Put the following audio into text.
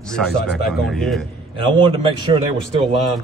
Sights back on here. Yeah. And I wanted to make sure they were still lined